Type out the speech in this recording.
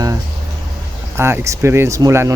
Experience mula nung